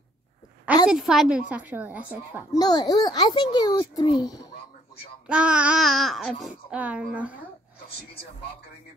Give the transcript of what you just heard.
I said 5 minutes actually. I said 5. No, it was. I think it was 3. I don't know.